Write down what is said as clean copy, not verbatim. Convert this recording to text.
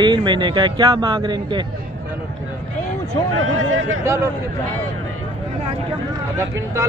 3 महीने का है। क्या मांग रहे इनके?